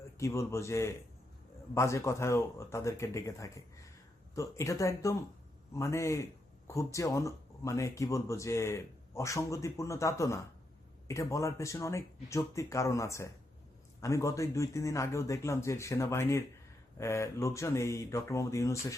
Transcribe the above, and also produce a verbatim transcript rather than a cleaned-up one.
কি বলবো যে বাজে কথায়ও তাদেরকে ডেকে থাকে। তো এটা তো একদম মানে খুব যে অন মানে কি বলবো যে অসঙ্গতিপূর্ণ তা তো না। এটা বলার পেছনে অনেক যৌক্তিক কারণ আছে। আমি গত এই দুই তিন দিন আগেও দেখলাম যে সেনাবাহিনীর লোকজন এই ডক্টর মোহাম্মদ ইউনূসের।